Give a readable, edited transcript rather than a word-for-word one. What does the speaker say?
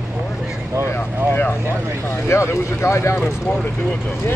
Yeah, there was a guy down in Florida doing those.